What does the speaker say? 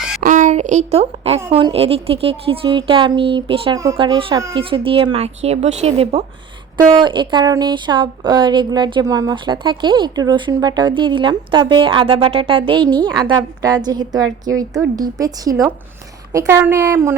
আর এই তো এখন এদিক থেকে খিচুড়িটা আমি প্রেশার কুকারে সব কিছু দিয়ে মাখিয়ে বসিয়ে দেব। তো এ কারণে সব রেগুলার যে মশলা থাকে একটু রসুন বাটাও দিয়ে দিলাম, তবে আদা বাটাটা দেইনি। আদাটা যেহেতু আর কি ওই তো ডিপে ছিল, এ কারণে মনে